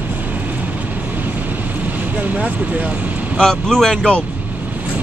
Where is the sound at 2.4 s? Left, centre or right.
Right.